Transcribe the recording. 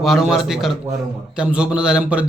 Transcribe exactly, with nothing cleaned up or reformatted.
वारंवार ते करत वारंवार. त्या झोप न झाल्यामुळे परत.